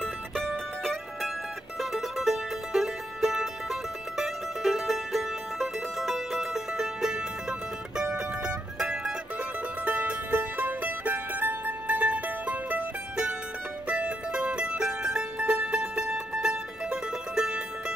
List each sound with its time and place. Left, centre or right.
0.0 s music: centre
4.2 s mandolin: centre
8.0 s music: centre
13.8 s mandolin: centre